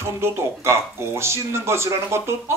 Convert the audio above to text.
손도 똑같고 씻는 것이라는 것도.